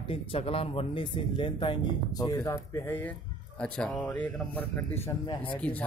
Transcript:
चकलान 19 inch length आएंगी, 6 दांत पे है ये। अच्छा। और एक नंबर कंडीशन में है। इसकी।